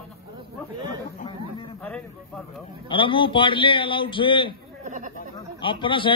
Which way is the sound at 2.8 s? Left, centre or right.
Centre.